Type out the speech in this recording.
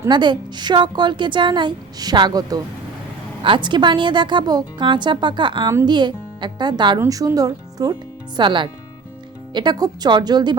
আপনাদের সকলকে জানাই স্বাগত। আজকে বানিয়ে দেখাবো কাঁচা পাকা আম দিয়ে একটা দারুণ সুন্দর ফ্রুট স্যালাড। এটা খুব চটজলদি।